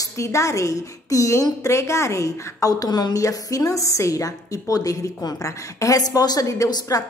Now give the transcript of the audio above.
Te darei, te entregarei autonomia financeira e poder de compra. É resposta de Deus para